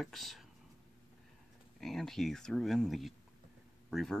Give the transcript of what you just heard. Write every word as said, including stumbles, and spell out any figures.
And he threw in the reverse.